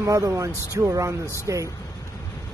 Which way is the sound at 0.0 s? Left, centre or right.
Right.